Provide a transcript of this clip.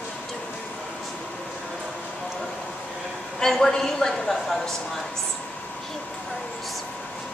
And what do you like about Father Solanus? He prays.